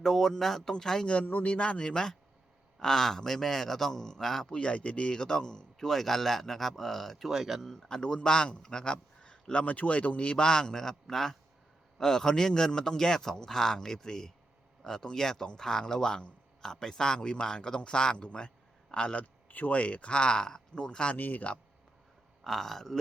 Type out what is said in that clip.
โดนนะต้องใช้เงินนู่นนี่นั่นเห็นไหม แม่ก็ต้องนะผู้ใหญ่ใจดีก็ต้องช่วยกันแหละนะครับช่วยกันอันนู้นบ้างนะครับแล้วมาช่วยตรงนี้บ้างนะครับนะ คราวนี้เงินมันต้องแยกสองทาง FC ต้องแยกสองทางระหว่างไปสร้างวิมานก็ต้องสร้างถูกไหม แล้วช่วยค่านู่นค่านี่กับ